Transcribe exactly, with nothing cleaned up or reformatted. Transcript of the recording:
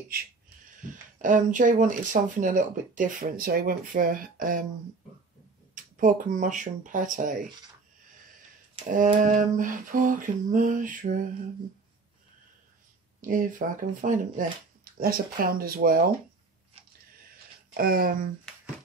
Each. Um, Jay wanted something a little bit different, so he went for um, pork and mushroom pate. Um, pork and mushroom. If I can find them there. That's a pound as well. Um,